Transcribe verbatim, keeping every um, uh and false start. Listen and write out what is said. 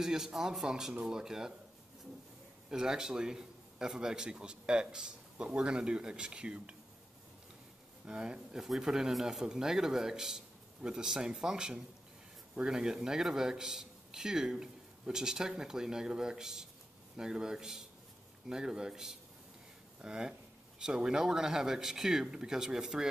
Easiest odd function to look at is actually f of x equals x, but we're going to do x cubed. All right? If we put in an f of negative x with the same function, we're going to get negative x cubed, which is technically negative x, negative x, negative x. All right? So we know we're going to have x cubed because we have three.